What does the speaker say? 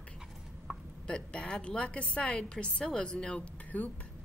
But bad luck aside, Priscilla's no poop.